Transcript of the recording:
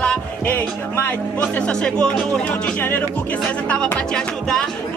Ei, mas você só chegou no Rio de Janeiro porque César tava pra te ajudar.